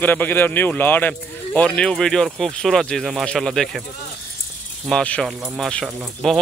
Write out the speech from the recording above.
बकरे और न्यू लाड है और न्यू वीडियो और खूबसूरत चीज़ है माशाल्लाह। देखें माशाल्लाह माशाल्लाह बहुत।